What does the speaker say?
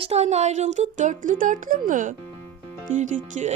Tane ayrıldı? Dörtlü dörtlü mü? 1, 2.